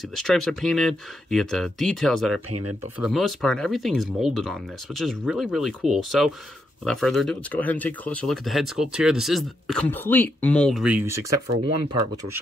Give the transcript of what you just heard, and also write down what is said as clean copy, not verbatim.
See, the stripes are painted, you get the details that are painted, but for the most part, everything is molded on this, which is really, really cool. So without further ado, let's go ahead and take a closer look at the head sculpt here. This is the complete mold reuse, except for one part, which we'll show.